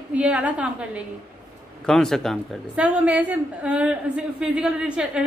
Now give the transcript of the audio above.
ये वाला काम कर लेगी। कौन सा काम कर देगी? सर वो मेरे से फिजिकल।